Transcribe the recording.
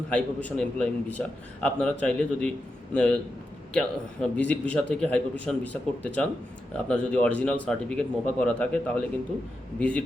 High profession employment visa. আপনারা চাইলে যদি ভিজিট ভিসা থেকে high profession visa করতে চান, আপনার যদি অরিজিনাল সার্টিফিকেট মোফা করা থাকে, তাহলে কিন্তু ভিজিট।